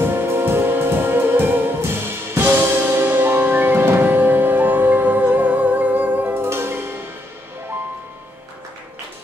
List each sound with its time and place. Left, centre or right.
0.0 s music: right